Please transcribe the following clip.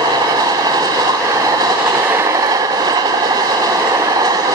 (no speech)